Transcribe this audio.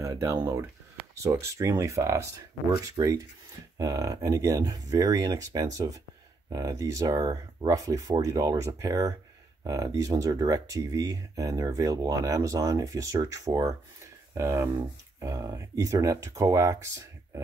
Download. So extremely fast, works great, and again, very inexpensive. These are roughly $40 a pair. These ones are DirecTV, and they're available on Amazon. If you search for Ethernet to coax.